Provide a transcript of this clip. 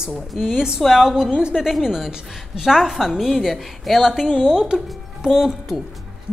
E isso é algo muito determinante. Já a família, ela tem um outro ponto.